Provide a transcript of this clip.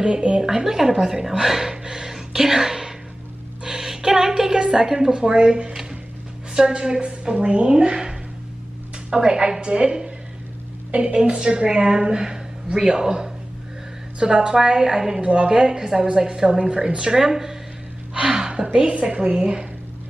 It in. I'm like out of breath right now. Can I take a second before I start to explain? Okay, I did an Instagram reel. So that's why I didn't vlog it, because I was like filming for Instagram. But basically,